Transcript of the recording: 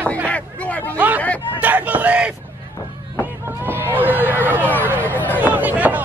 Believe that? No, I believe that. They believe!